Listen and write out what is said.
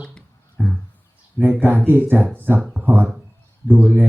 ในการที่จะ support ดูแล